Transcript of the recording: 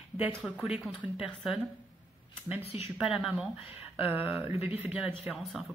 D'être collé contre une personne, même si je suis pas la maman, le bébé fait bien la différence, hein, faut